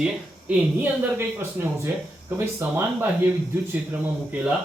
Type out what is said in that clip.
એની અંદર કઈ પ્રશ્ન એવું છે કે ભાઈ, સમાન બાહ્ય વિદ્યુત ક્ષેત્રમાં મૂકેલા.